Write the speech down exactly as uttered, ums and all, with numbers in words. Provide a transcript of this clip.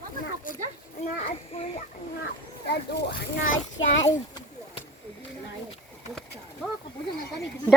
Na na na na side.